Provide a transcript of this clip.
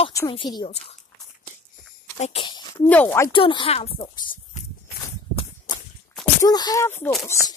Watch my videos. Like, no, I don't have those. I don't have those.